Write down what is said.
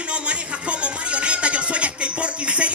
No manejas como marioneta, yo soy skateboarding serio.